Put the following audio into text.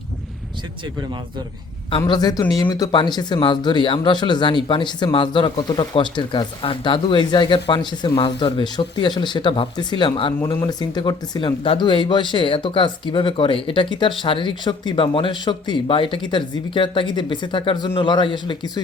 স্বেচ্ছায় করে মাছ ধরবে। আমরা যেহেতু নিয়মিত পানি সেচে মাছ ধরি, আমরা আসলে জানি পানি সেচে মাছ ধরা কতটা কষ্টের কাজ। আর দাদু এই জায়গার পানি সেচে মাছ ধরবে, সত্যি আসলে সেটা ভাবতেছিলাম আর মনে মনে চিন্তা করতেছিলাম দাদু এই বয়সে এত কাজ কিভাবে করে। এটা কি তার শারীরিক শক্তি বা মনের শক্তি, বা এটা কি তার জীবিকার তাগিদে বেঁচে থাকার জন্য লড়াই, আসলে কিছুই।